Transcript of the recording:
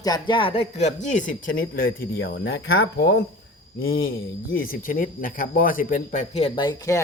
จัดหญ้าได้เกือบ 20 ชนิดเลยทีเดียวนะครับผมนี่ 20 ชนิดนะครับบ่สิเป็นประเภทใบแค่